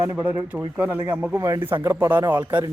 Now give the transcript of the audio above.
ഇവിടെ ഒരു ചോദിക്കാനോ അല്ലെങ്കിൽ നമുക്കും വേണ്ടി സങ്കടപ്പെടാനോ ആൾക്കാരുണ്ട്.